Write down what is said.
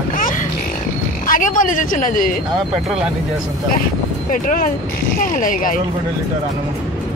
ଆଗେ ପଲେଇ ଯାଉଛୁ ନା ଯେ। ଆମେ ପେଟ୍ରୋଲ ଆନି ଯାଏସୁଁ। ପେଟ୍ରୋଲ କାଁ ହେଲା ଏ ଗାଡ଼ି? Petrol 1 litre ଆନମୁ।